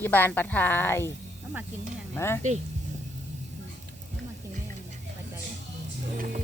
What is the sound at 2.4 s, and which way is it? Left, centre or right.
Speech, right.